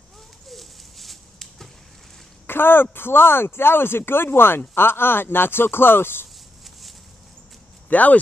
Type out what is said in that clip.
Kerplunk, that was a good one. Not so close. That was